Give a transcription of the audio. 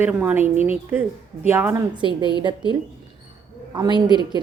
சிவபெருமானை நினைத்து தியானம் செய்த இடத்தில் அமைந்திருக்கிறது.